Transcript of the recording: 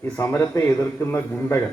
ഈ സമരത്തെ എതിർക്കുന്ന ഗുണ്ടകൾ.